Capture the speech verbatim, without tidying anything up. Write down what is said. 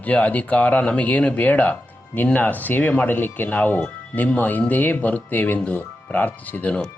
ಅಧಿಕಾರ ನಮಗೇನು ಬೇಡ, ನಿನ್ನ ಸೇವೆ ಮಾಡಲಿಕ್ಕೆ ನಾವು ನಿಮ್ಮ ಹಿಂದೆಯೇ ಬರುತ್ತೇವೆಂದು ಪ್ರಾರ್ಥಿಸಿದನು.